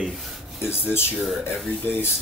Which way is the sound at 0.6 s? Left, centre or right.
Left.